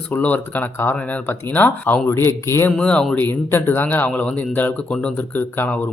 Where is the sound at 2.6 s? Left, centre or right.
Centre.